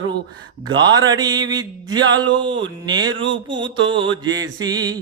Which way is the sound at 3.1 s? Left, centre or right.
Right.